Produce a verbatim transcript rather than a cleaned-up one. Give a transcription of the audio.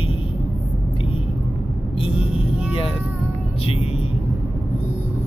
D, E, F, G.